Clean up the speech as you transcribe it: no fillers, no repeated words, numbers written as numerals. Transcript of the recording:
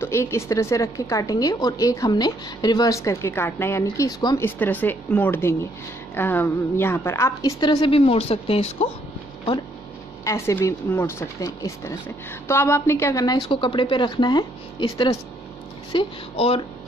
तो एक इस तरह से रख के काटेंगे और एक हमने रिवर्स करके काटना है, यानी कि इसको हम इस तरह से मोड़ देंगे। यहाँ पर आप इस तरह से भी मोड़ सकते हैं इसको और ऐसे भी मोड़ सकते हैं इस तरह से। तो अब आपने क्या करना है, इसको कपड़े पे रखना है इस तरह से और।